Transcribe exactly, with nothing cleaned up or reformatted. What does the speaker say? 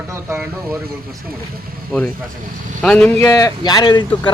ತಗೊಂಡು ಓರಿಗಳು ಕರ್ಸ್ಕೊಂಡು ಮಾಡ್ತಾರೆ. ಓರಿ. ಅಣ್ಣ, ನಿಮಗೆ ಯಾರು ಹೇಳಿತ್ತು?